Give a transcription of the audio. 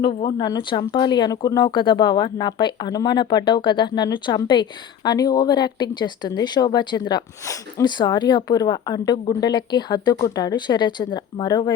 నువ్వు నన్ను చంపాలి అనుకున్నావు కదా బావా, నాపై అనుమానపడ్డావు కదా, నన్ను చంపేయ్ అని ఓవర్ యాక్టింగ్ చేస్తుంది శోభాచంద్ర. సారీ అపూర్వ అంటూ గుండెలెక్కి హత్తుకుంటాడు శరత్చంద్ర. మరోవైపు.